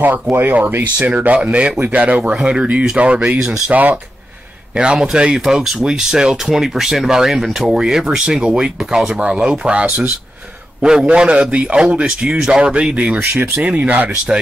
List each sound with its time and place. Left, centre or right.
0.0 s a man's voice: right
4.7 s a man's voice: centre